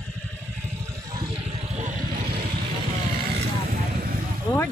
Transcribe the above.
โอ้ย